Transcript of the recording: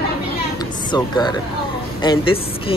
So good. And this came